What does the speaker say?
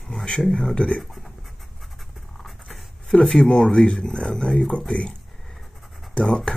I'll show you how I did it. Fill a few more of these in now. Now you've got the dark.